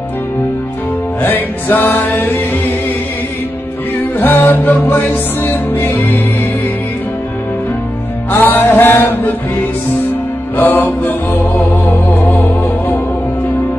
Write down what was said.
Anxiety, you have no place in me. I have the peace of the Lord.